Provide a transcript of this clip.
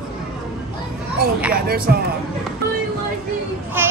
Oh yeah, there's a. Hey.